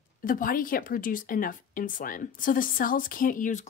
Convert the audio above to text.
The body can't produce enough insulin, so the cells can't use